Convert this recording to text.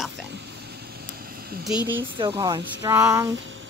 Nothing. Dee Dee's still going strong.